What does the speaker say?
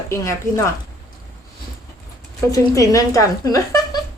เองอะพี่น้อง ไปถึงตี 1 กัน